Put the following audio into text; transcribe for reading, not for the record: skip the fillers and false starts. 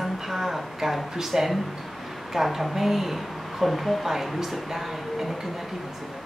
ร้างภาพ การ present การทำให้คนทั่วไปรู้สึกได้ อันนี้คือหน้าที่ของศิล